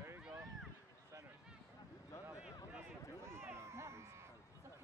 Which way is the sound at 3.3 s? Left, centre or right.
Right.